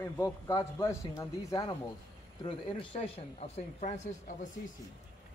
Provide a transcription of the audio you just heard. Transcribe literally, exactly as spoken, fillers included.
Invoke God's blessing on these animals through the intercession of Saint Francis of Assisi.